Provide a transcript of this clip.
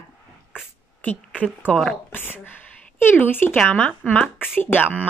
Galactic Corps e lui si chiama Maxi Gamma.